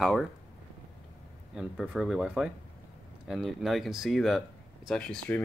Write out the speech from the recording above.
Power and preferably Wi-Fi. And now you can see that it's actually streaming.